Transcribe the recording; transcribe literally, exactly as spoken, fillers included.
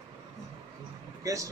Case.